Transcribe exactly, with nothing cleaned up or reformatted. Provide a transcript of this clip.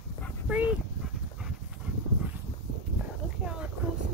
Free. Look at all the cool